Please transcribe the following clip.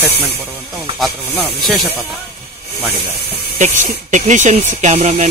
Excitement ಬರುವಂಥ ಒಂದು ಪಾತ್ರವನ್ನು, ವಿಶೇಷ ಪಾತ್ರ ಮಾಡಿದ್ದಾರೆ. Technicians, cameraman.